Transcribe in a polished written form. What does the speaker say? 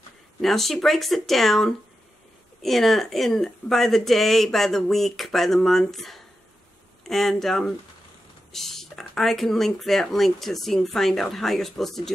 Now she breaks it down by the day, by the week, by the month, and I can link that link to so you can find out how you're supposed to do.